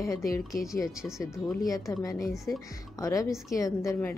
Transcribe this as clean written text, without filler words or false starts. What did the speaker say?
है 1.5 केजी, अच्छे से धो लिया था मैंने इसे। और अब इसके अंदर मैं